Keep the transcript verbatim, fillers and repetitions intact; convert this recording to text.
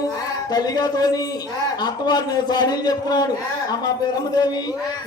తల్లిగాతోని అత్తవారిని సాడీలు చెప్తున్నాడు. అమ్మ పేరమ్మదేవి.